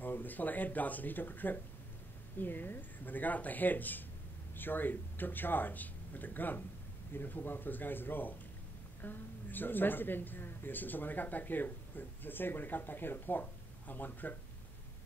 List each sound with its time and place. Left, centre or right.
0.0 s speech: left